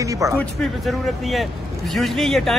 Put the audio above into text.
नहीं पड़ा। कुछ भी जरूरत नहीं है। यूजली ये टाइम।